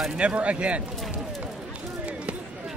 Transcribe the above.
Never again.